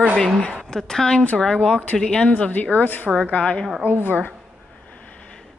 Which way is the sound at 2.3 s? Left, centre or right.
Left.